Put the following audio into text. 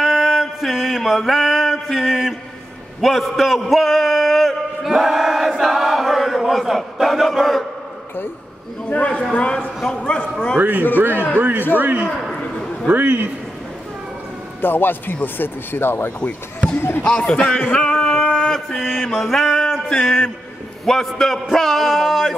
Lamb team, a lamb team. What's the word? Last I heard it was a Thunderbird. Okay. Don't rush, bro. Don't rush, bro. Breathe, breathe, breathe, breathe. Breathe. Dog, watch people set this shit out right quick. I say lamb team, a lamb team. What's the price?